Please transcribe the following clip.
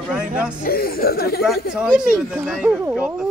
Around us to baptize you in the name of God the